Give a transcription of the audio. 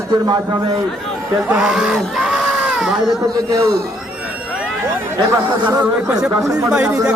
মাধ্যমে খেলতে হবে, বাইরে থেকে কেউ। পুলিশ বাহিনী।